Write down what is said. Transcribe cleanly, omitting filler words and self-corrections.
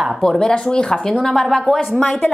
Por ver a su hija haciendo una barbacoa es Maite.